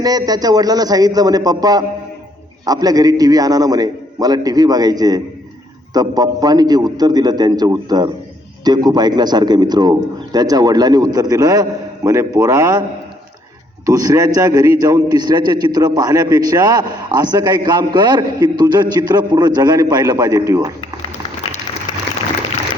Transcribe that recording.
त्याच्या वडिलांना सांगितलं, म्हणे, "पप्पा, आपल्या घरी TV आणा ना," म्हणे, "मला TV बघायचे." तर पप्पानी जे उत्तर दिलं, त्यांचं उत्तर ते खूप ऐकण्यासारखं मित्र. त्याच्या वडिलांनी उत्तर दिलं, म्हणे, "पोरा, दुसऱ्याच्या घरी जाऊन तिसऱ्याचे चित्र पाहण्यापेक्षा असं काही काम कर की तुझं चित्र पूर्ण जगाने पाहिलं पाहिजे टीव्हीवर."